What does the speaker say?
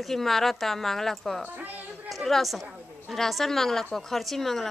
कि मारता मांगला पर, राशन मांगला पर, खर्ची मांगला।